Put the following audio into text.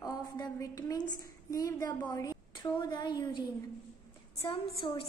Of the vitamins leave the body through the urine. Some sources.